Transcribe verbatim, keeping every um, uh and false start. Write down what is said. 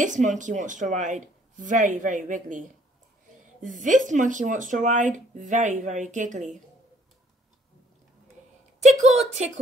This monkey wants to ride very, very wiggly. This monkey wants to ride very, very giggly. Tickle, tickle.